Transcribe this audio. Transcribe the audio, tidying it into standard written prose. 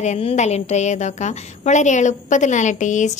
എന്തായാലും ട്രൈ ചെയ്ത് നോക്കാം. വളരെ എളുപ്പത്തിൽ നല്ല ടേസ്റ്റ്.